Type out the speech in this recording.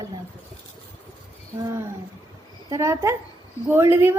నాకు. తర్వాత గోల్డ్ది.